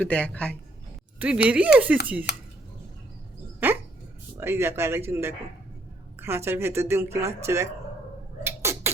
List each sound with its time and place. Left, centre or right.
0.0 s speech: centre
1.2 s speech: centre
2.3 s speech: left
4.4 s speech: centre
8.4 s cat: centre